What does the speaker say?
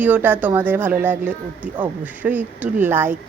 ভিডিওটা তোমাদের ভালো লাগলে অতি অবশ্যই একটু লাইক।